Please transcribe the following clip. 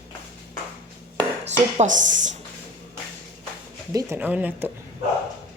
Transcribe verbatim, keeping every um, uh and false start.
Sopas. Bi, tan-aw na to.